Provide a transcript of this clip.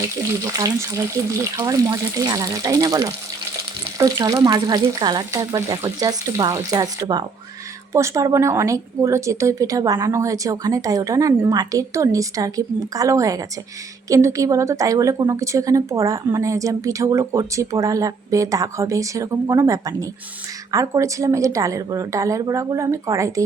দিব, কারণ সবাইকে দিয়ে খাওয়ার মজাটাই আলাদা, তাই না বলো? তো চলো মাছ ভাজির কালারটা একবার দেখো, জাস্ট বাও, জাস্ট বাও। পৌষ পার্বণে অনেকগুলো চিতই পিঠা বানানো হয়েছে ওখানে, তাই ওটা না মাটির তো নিচটা আর কি কালো হয়ে গেছে। কিন্তু কী বলো তো, তাই বলে কোনো কিছু এখানে পড়া মানে যে আমি পিঠাগুলো করছি পড়া লাগবে, দাগ হবে, সেরকম কোনো ব্যাপার নেই। আর করেছিলাম এই যে ডালের বড়া, ডালের বড়াগুলো আমি কড়াইতেই।